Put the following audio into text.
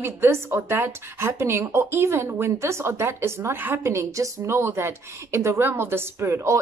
This or that happening, or even when this or that is not happening, just know that in the realm of the spirit, or